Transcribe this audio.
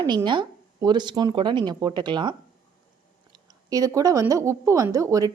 நீங்கள் ஒரு ஸ்பூன் கூட நீங்கள் போட்டுக்கலாம். இது கூட வந்து உப்பு வந்து ஒரு